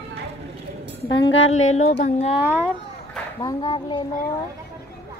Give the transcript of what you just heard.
भंगार ले लो, भंगार, भंगार ले लो.